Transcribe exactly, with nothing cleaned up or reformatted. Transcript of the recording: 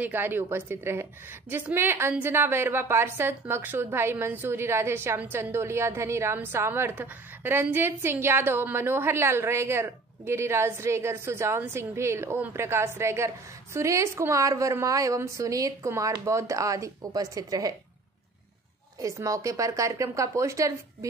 अधिकारी उपस्थित रहे, जिसमें अंजना बैरवा पार्षद, मकसूद भाई मंसूरी, राधेश्याम चंदोलिया, धनीराम सामर्थ, रंजीत सिंह यादव, मनोहर लाल रेगर, गिरिराज रेगर, सुजान सिंह भेल, ओम प्रकाश रेगर, सुरेश कुमार वर्मा एवं सुनीत कुमार बौद्ध आदि उपस्थित रहे। इस मौके पर कार्यक्रम का पोस्टर भी।